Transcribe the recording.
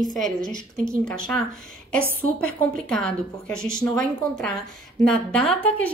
Férias, a gente tem que encaixar, é super complicado, porque a gente não vai encontrar na data que a